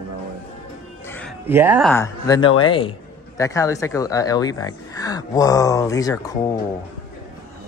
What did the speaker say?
Yeah, the Noé. That kind of looks like a LV bag. Whoa, these are cool.